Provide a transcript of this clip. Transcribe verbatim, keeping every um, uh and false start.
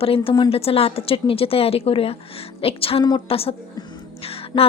पर्यंत म्हटलं चला आता चटणीची तयारी करूया. एक छान मोठासा नारळ.